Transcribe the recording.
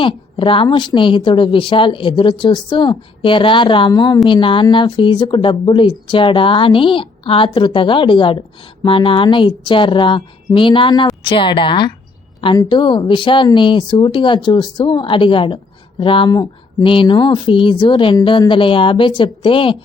రాము స్నేహితుడు విశాల్ ఎదురు చూస్తూ, ఎరా రాము, మీ నాన్న ఫీజుకు డబ్బులు ఇచ్చాడా అని ఆతృతగా అడిగాడు. మా నాన్న ఇచ్చార్రా, మీ నాన్న ఇచ్చాడా అంటూ విశాల్ని సూటిగా చూస్తూ అడిగాడు రాము. నేను ఫీజు 250 చెప్తే